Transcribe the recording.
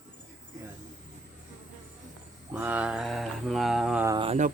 Yan. Mga ano.